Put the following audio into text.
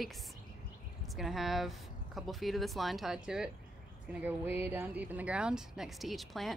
It's going to have a couple feet of this line tied to it. It's going to go way down deep in the ground next to each plant.